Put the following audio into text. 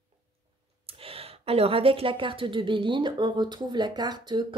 Alors, avec la carte de Belline, on retrouve la carte